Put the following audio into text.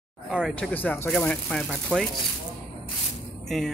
All right, check this out. So I got my plates, and